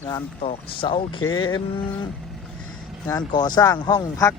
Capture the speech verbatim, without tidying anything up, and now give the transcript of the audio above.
งานตอกเสาเข็ม งานก่อสร้างห้องพัก